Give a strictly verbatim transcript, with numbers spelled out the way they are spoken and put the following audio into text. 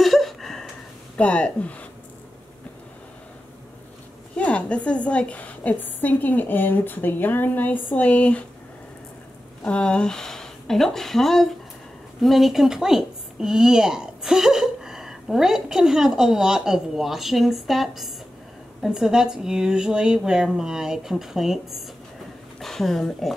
But yeah, this is like, it's sinking into the yarn nicely. Uh, I don't have many complaints yet. Rit can have a lot of washing steps, and so that's usually where my complaints come in.